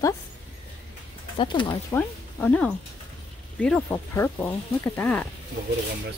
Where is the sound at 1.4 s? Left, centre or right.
Left.